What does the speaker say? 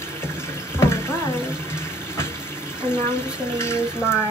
Alright. And now I'm just going to use my